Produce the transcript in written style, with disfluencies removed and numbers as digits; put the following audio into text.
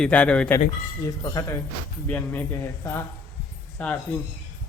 તારે હોય તારે ઈસકો ખાતા હોય. બેન મેં કે સા સા પીને.